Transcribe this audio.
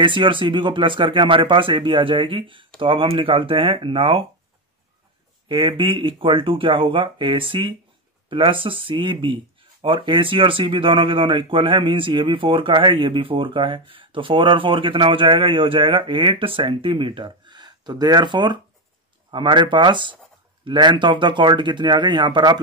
AC और CB को plus करके हमारे पास AB आ जाएगी। तो अब हम निकालते हैं now AB equal to क्या होगा, AC plus CB, और AC और CB दोनों के दोनों इक्वल है, मीन्स ये भी 4 का है ये भी 4 का है, तो 4 और 4 कितना हो जाएगा, ये हो जाएगा 8 सेंटीमीटर। तो देयरफॉर हमारे पास length of the chord कितनी आ गई, यहाँ पर आप।